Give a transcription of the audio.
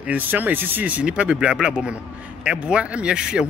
Nsɛm a ɛsisisisi nnipa bebree abrabɔ mu no, ɛboa ma yɛhwɛ yɛn.